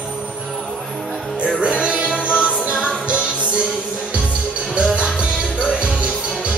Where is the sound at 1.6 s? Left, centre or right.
Right.